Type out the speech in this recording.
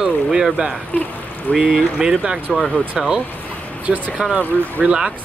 We are back. We made it back to our hotel just to kind of relax.